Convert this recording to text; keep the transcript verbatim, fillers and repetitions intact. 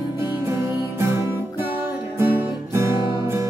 നമുക്ക് ആരാധിക്കാം.